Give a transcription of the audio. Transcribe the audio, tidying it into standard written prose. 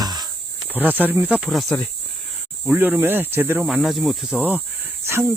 보라살입니다. 보라살이. 올여름에 제대로 만나지 못해서.